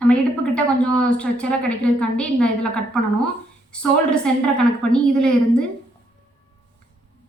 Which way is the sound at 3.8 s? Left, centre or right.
Centre.